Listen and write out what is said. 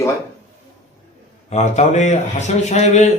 হয়। তাহলে হাসান সাহেবের।